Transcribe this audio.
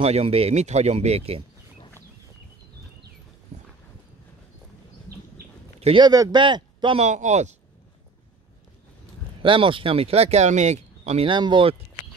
Hagyom békén. Mit hagyom békén? Úgyhogy jövök be, Tama az. Lemosni, amit le kell még, ami nem volt.